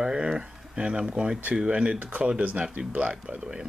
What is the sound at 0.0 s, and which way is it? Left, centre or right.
Speech, centre.